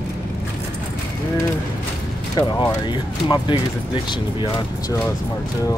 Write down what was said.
Yeah, it's kind of hard. My biggest addiction, to be honest with y'all, is Martell.